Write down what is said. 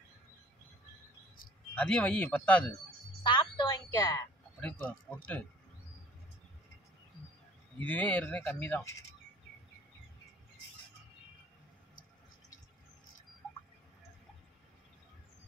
அதையும் வை, பத்தாது. சாப்பிட்டு வாங்கிக்க. அப்படியே கொட்டு. இதுவே ஏற்கனவே கம்மி தான்.